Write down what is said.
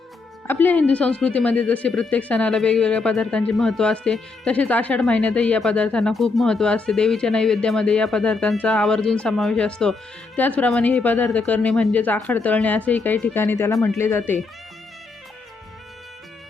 आपल्या हिंदू संस्कृतीमध्ये जसे प्रत्येक सणाला वेगवेगळ्या पदार्थांचे महत्त्व असते, तसेच आषाढ महिन्यातही या पदार्थांना खूप महत्त्व असते. देवीच्या नैवेद्यामध्ये या पदार्थांचा आवर्जून समावेश असतो. त्याचप्रमाणे हे पदार्थ करणे म्हणजेच आखाड तळणे असेही काही ठिकाणी त्याला म्हटले जाते.